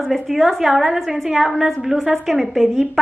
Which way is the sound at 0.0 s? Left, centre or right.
Centre.